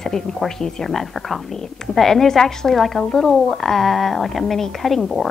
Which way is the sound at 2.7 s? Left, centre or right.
Centre.